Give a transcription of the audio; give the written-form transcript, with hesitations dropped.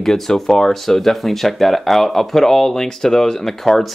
Good so far, so definitely check that out. I'll put all links to those in the cards.